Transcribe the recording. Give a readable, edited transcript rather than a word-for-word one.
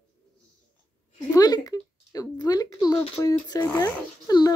Бульк, бульк лопаются, да?